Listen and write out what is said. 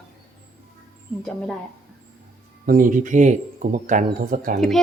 หนูจำไม่ได้อะ มันมีพิเภกกุมกันทศกัณฐ์ พิเภ